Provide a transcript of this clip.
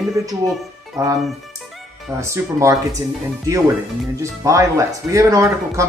Individual supermarkets and deal with it and just buy less. We have an article coming.